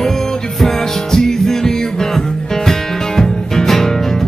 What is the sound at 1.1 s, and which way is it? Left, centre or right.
Music, centre.